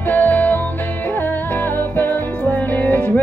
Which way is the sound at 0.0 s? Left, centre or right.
Left.